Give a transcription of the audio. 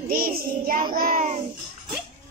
This is Jagan.